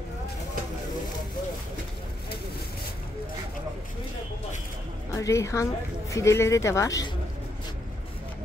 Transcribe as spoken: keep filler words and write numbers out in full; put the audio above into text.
Reyhan fideleri de var.